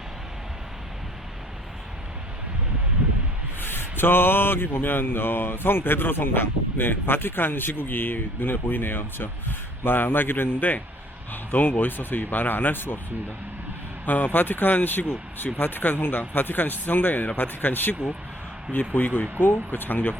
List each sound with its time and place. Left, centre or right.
3.6 s speech: left
14.0 s a man's voice: left